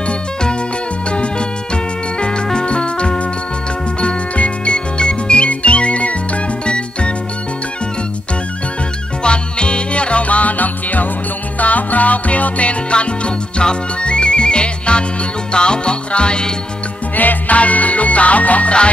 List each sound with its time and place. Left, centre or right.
1.1 s music: left
9.2 s music: left
17.1 s music: left